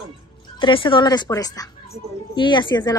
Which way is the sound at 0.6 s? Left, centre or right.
Centre.